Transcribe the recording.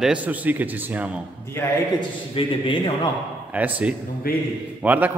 Adesso sì che ci siamo. Direi che ci si vede bene o no? Eh sì. Non vedi? Guarda.